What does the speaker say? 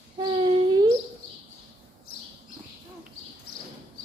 เฮ้ย